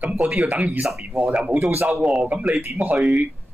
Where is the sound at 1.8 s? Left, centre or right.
Right.